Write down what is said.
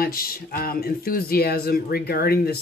Much enthusiasm regarding this.